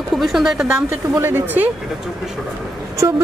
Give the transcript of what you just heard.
খুবই সুন্দর। এটা দামটা একটু বলে দিচ্ছি, এটা 2400 টাকা।